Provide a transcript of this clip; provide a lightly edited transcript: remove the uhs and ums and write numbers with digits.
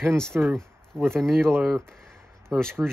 Pins through with a needle or a screwdriver.